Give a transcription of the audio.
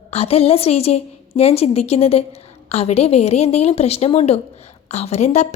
അതല്ല ശ്രീജെ ഞാൻ ചിന്തിക്കുന്നത്, അവിടെ വേറെ എന്തെങ്കിലും പ്രശ്നമുണ്ടോ? അവരെന്താ?